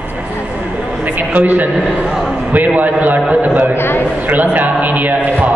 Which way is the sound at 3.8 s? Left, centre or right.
Left.